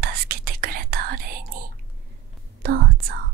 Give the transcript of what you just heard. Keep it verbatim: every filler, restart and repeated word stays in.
助けてくれたお礼にどうぞ。